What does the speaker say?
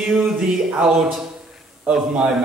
Thee out of my